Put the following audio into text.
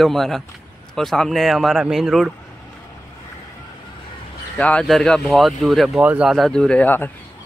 हमारा, और सामने है हमारा मेन रोड। यार दरगाह बहुत दूर है, बहुत ज़्यादा दूर है यार।